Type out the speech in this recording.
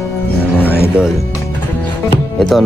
Yan mga idol. Ito.